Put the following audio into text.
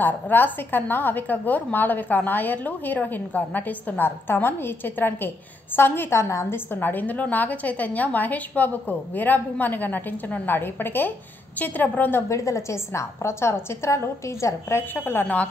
రాశి ఖన్నా, అవికా గోర్, మాళవిక నాయర్లు హీరోయిన్ గా నటిస్తున్నారు. తమన్ ఈ చిత్రానికి సంగీతాన్ని అందిస్తున్నాడు. ఇందులో నాగ చైతన్య మహేష్ బాబుకు వీరాభిమానిగా నటించనున్నాడు. ఇప్పటికే చిత్ర బృందం విడుదల చేసిన ప్రచార చిత్రాలు, టీజర్ ప్రేక్షకులను